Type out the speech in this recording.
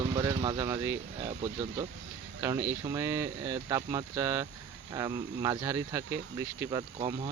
নভেম্বরের মাঝামাঝি পর্যন্ত, কারণ এই সময়ে তাপমাত্রা মাঝারি থাকে, বৃষ্টিপাত কম হয়।